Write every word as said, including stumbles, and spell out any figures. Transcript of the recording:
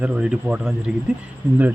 విడిపోవడం జరిగింది. ఇందులో.